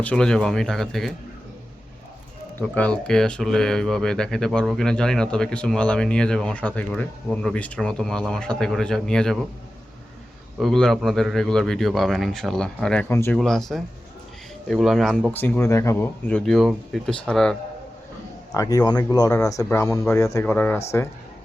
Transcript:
চলে যাবো আমি ঢাকা থেকে। তো কালকে আসলে ওইভাবে দেখাইতে পারবো কিনা জানি না, তবে কিছু মাল আমি নিয়ে যাবো আমার সাথে করে, 15-20টার মতো মাল আমার সাথে করে নিয়ে যাব। ওইগুলোর আপনাদের রেগুলার ভিডিও পাবেন ইনশাল্লাহ। আর এখন যেগুলো আছে এগুলো আমি আনবক্সিং করে দেখাবো, যদিও একটু ছাড়ার আগেই অনেকগুলো অর্ডার আছে, ব্রাহ্মণবাড়িয়া থেকে অর্ডার আছে।